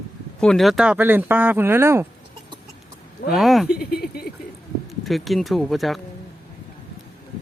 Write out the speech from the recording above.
พุ่นเดลต้าไปเล่นปลาพุ่นเร็วๆอ๋อ ถือกินถูกปะจัก